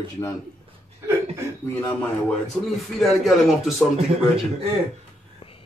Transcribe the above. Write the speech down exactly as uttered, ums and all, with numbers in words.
And me and my white. So me feel like the girl them up to something, brethren. Yeah.